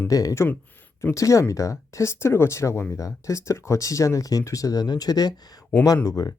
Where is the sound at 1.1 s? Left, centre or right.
Left.